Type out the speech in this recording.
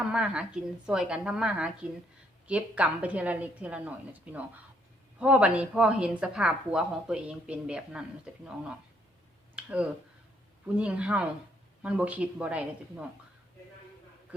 ำมาหากินซอยกันทำมาหากิน เก็บกำไปเทีละเล็กเทีละหน่อยนะจ๊ะพี่น้อง พ่อบัดนี้พ่อเห็นสภาพผัวของตัวเองเป็นแบบนั้นนะจ๊ะพี่น้องเนาะ เออ ผู้หญิงเฮามันบ่คิดบ่ได้เลยจ้ะพี่น้อง